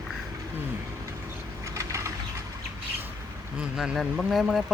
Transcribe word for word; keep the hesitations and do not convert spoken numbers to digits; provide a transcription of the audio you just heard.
อืม อืมนั่นนั่นเบิ่งแน่เบิ่งแน่.